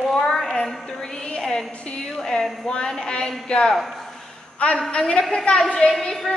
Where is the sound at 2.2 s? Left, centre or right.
Centre.